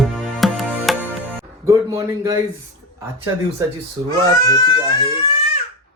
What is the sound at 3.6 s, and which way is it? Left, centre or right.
Speech, centre.